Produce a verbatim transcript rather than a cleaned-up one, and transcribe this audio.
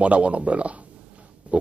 Under one umbrella.